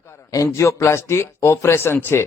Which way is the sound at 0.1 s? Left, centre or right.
Left.